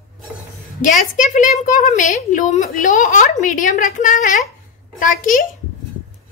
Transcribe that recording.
Gas के flame को हमें लो और मीडियम रखना है ताकि।